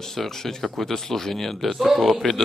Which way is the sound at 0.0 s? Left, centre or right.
Centre.